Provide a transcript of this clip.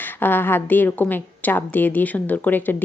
হাত দিয়ে এরকম এক চাপ দিয়ে দিয়ে সুন্দর করে একটা।